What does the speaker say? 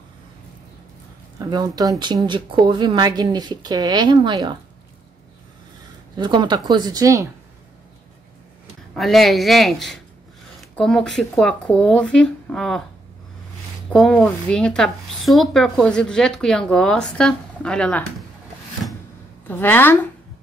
Vai ver um tantinho de couve magnifiquérrimo aí, ó. Viu como tá cozidinho? Olha aí, gente. Como que ficou a couve, ó. Com o ovinho, tá super cozido do jeito que o Ian gosta. Olha lá. Tá vendo?